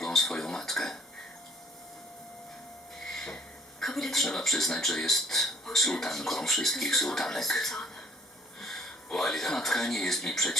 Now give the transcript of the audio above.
Swoją matkę. Trzeba przyznać, że jest sułtanką wszystkich sułtanek. Matka nie jest mi przeciwna.